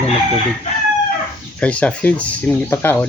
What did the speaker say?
Tubig. Kaysa feeds imong ipakaon.